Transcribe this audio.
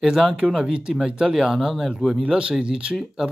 Ed anche una vittima italiana nel 2016 a